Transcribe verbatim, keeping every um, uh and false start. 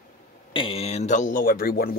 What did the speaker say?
And hello everyone.